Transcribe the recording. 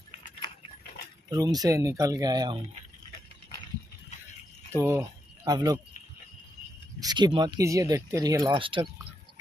Room से निकल के आया हूँ। तो आप लोग स्किप मत कीजिए, देखते रहिए लास्ट तक।